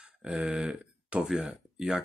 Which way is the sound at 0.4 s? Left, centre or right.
Right.